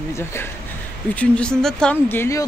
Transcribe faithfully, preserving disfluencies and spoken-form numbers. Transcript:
Olmayacak. Üçüncüsünde tam geliyor.